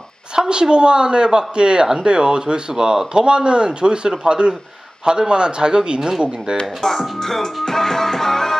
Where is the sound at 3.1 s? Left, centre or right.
Right.